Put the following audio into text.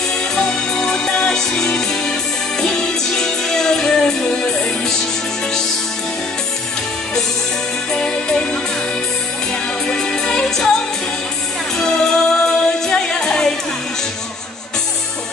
风雨打是非，天星人相思。命运的创治，我才也爱天上。